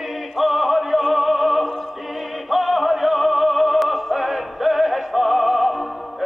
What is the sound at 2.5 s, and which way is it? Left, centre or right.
Music, centre.